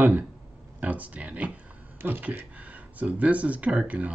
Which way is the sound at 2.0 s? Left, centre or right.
Right.